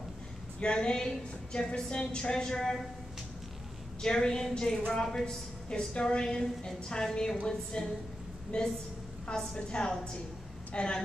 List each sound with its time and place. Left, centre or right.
0.6 s a woman's voice: centre
4.0 s a woman's voice: centre